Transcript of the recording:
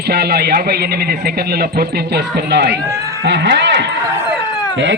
నిమిషాల 58 సెకండ్లలో పూర్తి చేసుకున్నాయి. ఆహా!